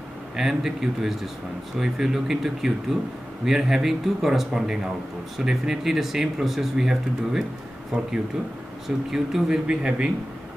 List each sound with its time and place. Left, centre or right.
0.4 s speech: centre
7.9 s speech: centre
8.8 s speech: centre